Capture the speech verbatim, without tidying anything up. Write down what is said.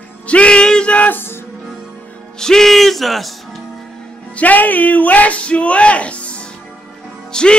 Jesus, Jesus, J U S U S.